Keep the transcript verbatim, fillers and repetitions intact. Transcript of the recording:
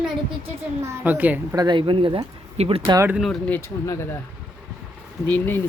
నడిపించుచున్నాడు. Okay, ఇప్పుడు అది అయిపోయింది కదా. ఇప్పుడు థర్డ్ది నువ్వు నేర్చుకుంటున్నావు కదా, దీన్నే.